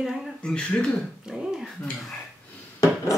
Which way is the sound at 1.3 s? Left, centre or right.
Centre.